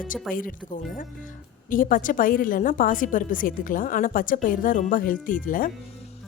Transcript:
பச்சை பயிர் எடுத்துக்கோங்க. நீங்கள் பச்சை பயிர் இல்லைன்னா பாசிப்பருப்பு சேர்த்துக்கலாம். ஆனால் பச்சை பயிர் தான் ரொம்ப ஹெல்த்தி இதில்.